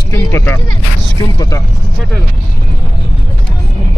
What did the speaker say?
སྐྱོམ་པ་ཏ། སྐྱོམ་པ་ཏ། པ་ཏ།